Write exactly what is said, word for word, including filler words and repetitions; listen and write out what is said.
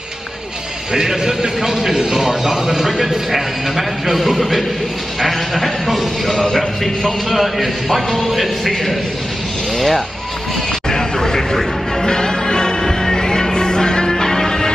The assistant coaches are Donovan Ricketts and Nemanja Vukovic, and the head coach of F C Tulsa is Michael Essien. Yeah. After a victory.